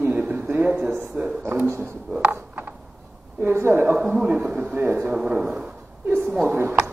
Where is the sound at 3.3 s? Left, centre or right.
Right.